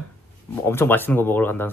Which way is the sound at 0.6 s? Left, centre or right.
Centre.